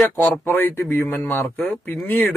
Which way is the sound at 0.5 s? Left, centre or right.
Left.